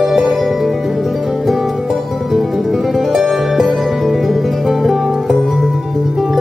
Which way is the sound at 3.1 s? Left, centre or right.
Centre.